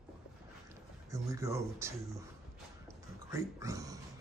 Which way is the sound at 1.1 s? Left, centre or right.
Centre.